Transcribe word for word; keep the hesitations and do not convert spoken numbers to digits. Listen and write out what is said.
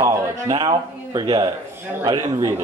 College. Now, forget it. I didn't read it.